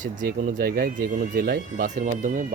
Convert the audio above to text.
যে কোনো জায়গায়, যে কোনো জেলায় বাসের মাধ্যমে।